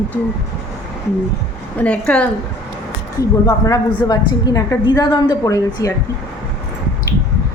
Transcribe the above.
কিন্তু মানে একটা কী বলবো, আপনারা বুঝতে পারছেন কি না, একটা দ্বিধাদ্বন্দ্বে পড়ে গেছি আর কি।